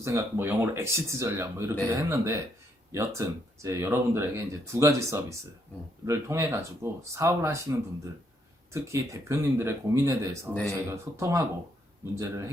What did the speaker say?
생각, 뭐 영어로 exit 전략 뭐 이렇게 했는데 여튼 이제 여러분들에게 이제 두 가지 서비스를 통해 가지고 사업을 하시는 분들, 특히 대표님들의 고민에 대해서 저희가 소통하고 문제를.